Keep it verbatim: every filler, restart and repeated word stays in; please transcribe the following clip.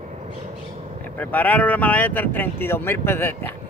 Me prepararon la maleta treinta y dos mil pesetas.